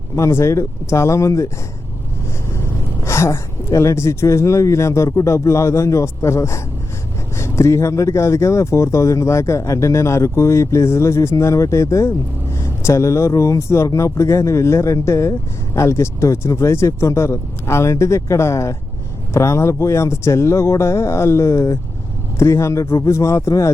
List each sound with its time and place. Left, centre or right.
0.2 s speech: left
2.5 s speech: left